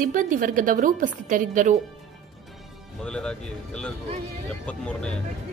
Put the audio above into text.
ಸಿಬ್ಬಂದಿ ವರ್ಗದವರು ಉಪಸ್ಥಿತರಿದ್ದರು. ಮೊದಲನೇದಾಗಿ ಎಲ್ಲರಿಗೂ 73ನೇ.